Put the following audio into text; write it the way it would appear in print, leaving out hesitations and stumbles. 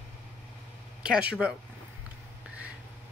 Cast your vote.